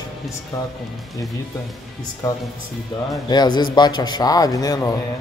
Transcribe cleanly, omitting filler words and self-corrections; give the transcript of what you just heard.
Evita riscar com facilidade. É, às vezes bate a chave, né? No...